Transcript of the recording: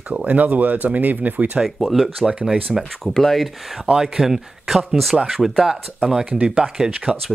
In other words, I mean, even if we take what looks like an asymmetrical blade, I can cut and slash with that, and I can do back edge cuts with